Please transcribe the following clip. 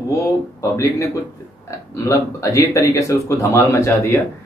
वो पब्लिक ने कुछ मतलब अजीब तरीके से उसको धमाल मचा दिया।